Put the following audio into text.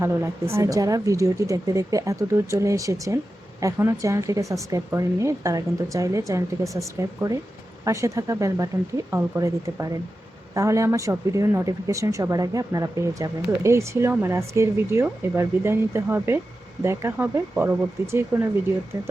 ভালো লাগতেছিল। আর যারা ভিডিওটি দেখতে দেখতে এত দূর চলে এসেছেন, এখনও চ্যানেলটিকে সাবস্ক্রাইব করেননি, তারা কিন্তু চাইলে চ্যানেলটিকে সাবস্ক্রাইব করে পাশে থাকা বেল বাটনটি অল করে দিতে পারেন। তাহলে আমার সব ভিডিওর নোটিফিকেশন সবার আগে আপনারা পেয়ে যাবেন। তো এই ছিল আমার আজকের ভিডিও। এবার বিদায় নিতে হবে, দেখা হবে পরবর্তী যে কোনো ভিডিওতে।